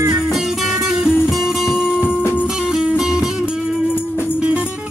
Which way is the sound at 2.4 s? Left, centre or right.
Centre.